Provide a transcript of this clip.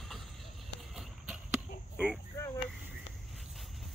Oh.